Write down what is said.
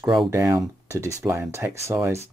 Scroll down to display and text size.